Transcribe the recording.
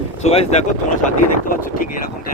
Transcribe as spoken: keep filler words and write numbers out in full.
So guys দেখো, তোমরা চারদিকে দেখতে পাচ্ছ ঠিক এরকম।